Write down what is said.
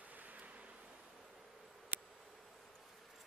(no speech)